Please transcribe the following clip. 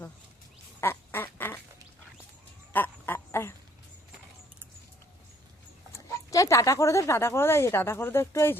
চাই টাটা করে দাও, টাটা করে দাও, এই যে টাটা করে দাও একটু, এই।